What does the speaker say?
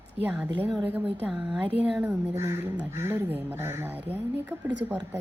ഈ ആദിലെ നൂറയൊക്കെ പോയിട്ട് ആര്യനാണ് നിന്നിരുന്നെങ്കിലും നല്ലൊരു ഗെയിമറായിരുന്നു. ആര്യനെയൊക്കെ പിടിച്ച് പുറത്താക്കി.